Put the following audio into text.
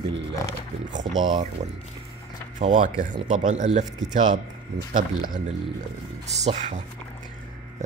بالخضار والفواكه. أنا طبعا ألفت كتاب من قبل عن الصحة.